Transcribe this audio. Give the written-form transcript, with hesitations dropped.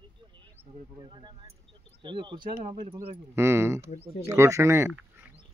ಕುರ್ಚಿ ಅದ ನಮ್ಮ ಇಲ್ಲಿ ಕುಂದ್ರಾಕ. ಕುರ್ಚಿನೇ.